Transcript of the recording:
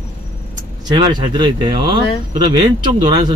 제 말을 잘 들어야 돼요. 네. 그 다음 왼쪽 노란 선.